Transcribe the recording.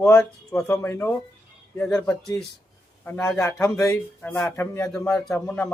5, ચોથો મહિનો 2025 અને આજ આઠમ થઈ અને આઠમની આજ અમારા ચામુંડા.